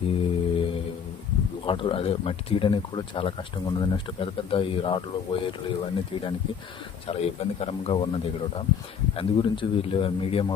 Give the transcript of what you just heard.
ఈ వాటర్ అదే మట్టి తీయడానికి కూడా చాలా కష్టంగా ఉన్నది. నెక్స్ట్ పెద్ద పెద్ద ఈ రాడ్లు, వైర్లు ఇవన్నీ తీయడానికి చాలా ఇబ్బందికరంగా ఉన్నది ఇక్కడ. అందు గురించి వీళ్ళు మీడియం.